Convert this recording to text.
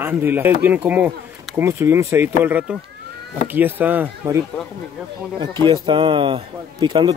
Y la... ¿Vieron cómo estuvimos ahí todo el rato? Aquí ya está Mario. Aquí ya está picando.